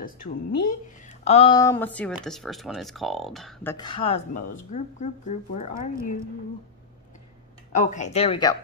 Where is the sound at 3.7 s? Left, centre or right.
Centre.